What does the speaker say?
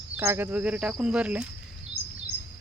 कागद वगैरे टाकून भरले.